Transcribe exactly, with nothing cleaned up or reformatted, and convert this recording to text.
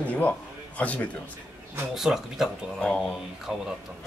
人は初めてなんですか？おそらく見たことがない顔だったんです。